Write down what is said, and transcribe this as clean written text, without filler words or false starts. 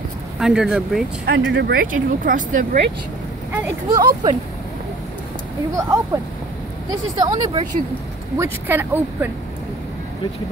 Under the bridge. Under the bridge, it will cross the bridge and it will open. It will open. This is the only bridge which can open.